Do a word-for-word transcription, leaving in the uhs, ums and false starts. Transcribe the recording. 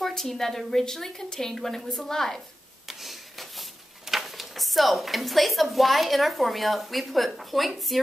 fourteen that it originally contained when it was alive. So, in place of y in our formula, we put zero point zero.